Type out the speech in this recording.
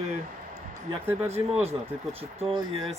Jak najbardziej można, tylko czy to jest